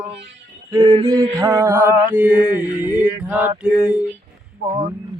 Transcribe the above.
ফেলি ঘাটে ঘাটে। বন্ধ।